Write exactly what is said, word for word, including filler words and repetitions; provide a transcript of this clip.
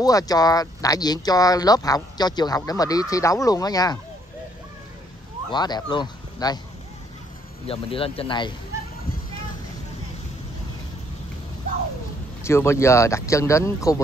Cho đại diện cho lớp học, cho trường học để mà đi thi đấu luôn đó nha. Quá đẹp luôn. Đây, bây giờ mình đi lên trên này. Chưa bao giờ đặt chân đến khu vực.